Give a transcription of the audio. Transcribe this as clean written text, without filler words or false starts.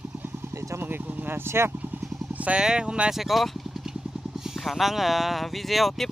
Để cho mọi người cùng xem. Hôm nay sẽ có khả năng video tiếp.